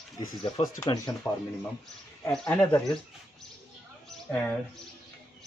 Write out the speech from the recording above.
This is the first condition for minimum, and another is and.